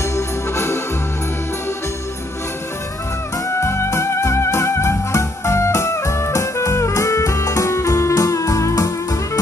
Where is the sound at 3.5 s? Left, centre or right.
Left.